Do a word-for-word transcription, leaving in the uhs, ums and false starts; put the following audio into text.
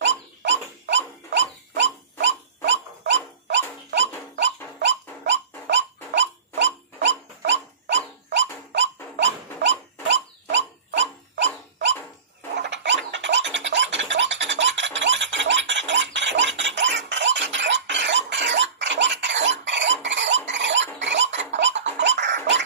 (no speech)